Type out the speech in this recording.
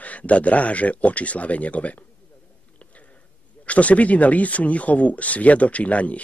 Da draže oči slave njegove. Što se vidi na licu njihovu svjedoči na njih.